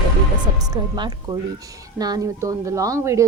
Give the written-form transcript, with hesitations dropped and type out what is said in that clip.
ಬೇಗ ಸಬ್ಸ್ಕ್ರೈಬ್ ಮಾಡ್ಕೊಳ್ಳಿ. ನಾನಿವತ್ತು ಒಂದು ಲಾಂಗ್ ವಿಡಿಯೋ.